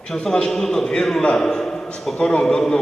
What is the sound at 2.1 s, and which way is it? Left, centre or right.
Speech, centre.